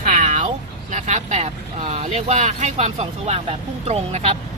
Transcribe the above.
ขาวนะครับแบบเรียกว่าให้ความส่องสว่างแบบพุ่งตรงนะครับ